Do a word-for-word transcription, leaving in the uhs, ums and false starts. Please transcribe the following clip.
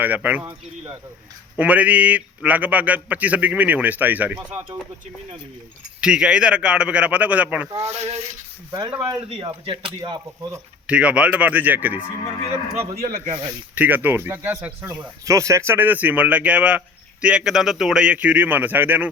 ਸਕਦੇ ਆਪਾਂ ਇਹਨੂੰ? ਹਾਂ, ਖੀਰੀ ਲਾ ਸਕਦੇ ਹਾਂ। ਉਮਰ ਇਹਦੀ ਲਗਭਗ ਪੱਚੀ ਛੱਬੀ ਕੁ ਮਹੀਨੇ ਹੋਣੇ, ਸਤਾਈ ਸਾਰੀ। ਮਸਾਂ ਚੌਵੀ ਪੱਚੀ ਮਹੀਨਿਆਂ ਦੀ ਹੋਈ ਹੈ ਜੀ। ਠੀਕ ਹੈ, ਇਹਦਾ ਰਿਕਾਰਡ ਵਗੈਰਾ ਪਤਾ ਕੁਛ ਆਪਾਂ ਨੂੰ? ਕਾਰਡ ਇਹ ਜੀ ਵੈਲਡ ਵਾਈਲਡ ਦੀ ਆਪ, ਜੱਟ ਦੀ ਆਪ ਖੁਦ। ਠੀਕ ਆ, ਵਰਲਡ ਵਾਰ ਦੇ ਜੈਕ ਦੀ। ਸੀਮਨ ਵੀ ਇਹਦਾ ਪੂਰਾ ਵਧੀਆ ਲੱਗਿਆ ਹੋਇਆ ਜੀ। ਠੀਕ ਆ, ਤੋਰ ਦੀ। ਲੱਗਿਆ ਸੈਕਸਡ ਹੋਇਆ। ਸੋ ਸੈਕਸਡ ਇਹਦੇ ਸੀਮਨ ਲੱਗਿਆ ਵਾ ਤੇ ਇੱਕ ਦੰਦ ਤੋੜਾ ਹੀ ਆ, ਖੀਰੀ ਮੰਨ ਸਕਦੇ ਇਹਨੂੰ।